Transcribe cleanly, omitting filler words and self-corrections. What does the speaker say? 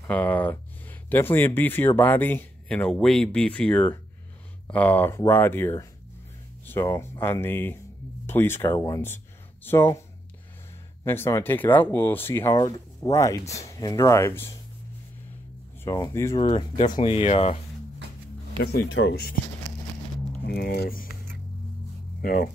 Definitely a beefier body and a way beefier rod here. So on the police car ones. So next time I take it out, we'll see how it rides and drives. So these were definitely toast. I don't know if, no.